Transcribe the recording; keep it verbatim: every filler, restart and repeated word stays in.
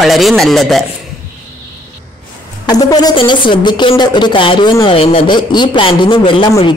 വളരെ നല്ലത്. അതുപോലെ തന്നെ ശ്രദ്ധിക്കേണ്ട ഒരു കാര്യമെന്ന് പറയുന്നത് ഈ പ്ലാന്റിന് വെള്ളമൊഴി